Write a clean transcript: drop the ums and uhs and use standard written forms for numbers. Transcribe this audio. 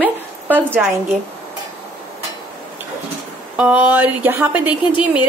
में पक जाएंगे। और यहाँ पे देखें जी, मेरे